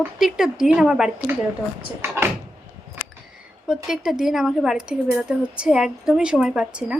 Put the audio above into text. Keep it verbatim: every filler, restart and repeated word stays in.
প্রত্যেকটা দিন আমার বাড়ির থেকে বেরোতে হচ্ছে, প্রত্যেকটা দিন আমাকে বাড়ির থেকে বেরোতে হচ্ছে, একদমই সময় পাচ্ছি না।